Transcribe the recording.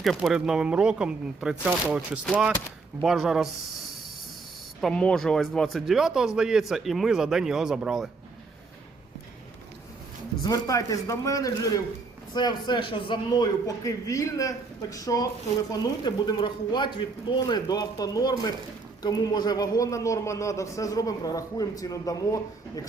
Перед Новим роком, 30 числа, баржа розтаможилась 29-го, здається, і ми за день його забрали. Звертайтесь до менеджерів. Це все, що за мною, поки вільне. Так що телефонуйте, будемо рахувати від тони до автонорми. Кому може вагонна норма треба, все зробимо, прорахуємо, ціну дамо. Якщо